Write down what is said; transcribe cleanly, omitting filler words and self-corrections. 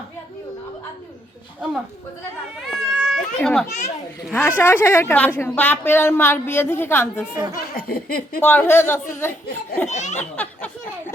আমা। হাসা হাসা কাঁদা। বাপের আর মার বিয়ে দেখে কাঁদতেছে, পর হয়ে যাচ্ছে যে।